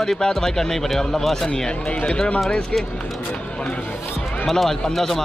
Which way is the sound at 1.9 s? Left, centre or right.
Left.